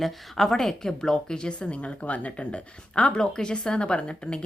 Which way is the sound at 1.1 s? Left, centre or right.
Left.